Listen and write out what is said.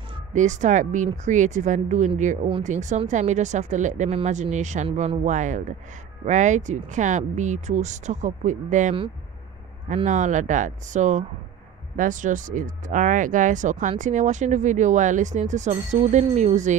They start being creative and doing their own thing. Sometimes you just have to let them imagination run wild, right? You can't be too stuck up with them and all of that. So that's just it. All right, guys, so continue watching the video while listening to some soothing music.